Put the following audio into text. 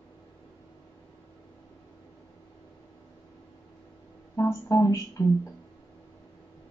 Нас там ждут.